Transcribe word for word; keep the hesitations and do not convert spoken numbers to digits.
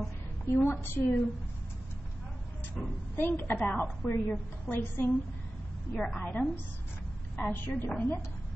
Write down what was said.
You want to think about where you're placing your items as you're doing it.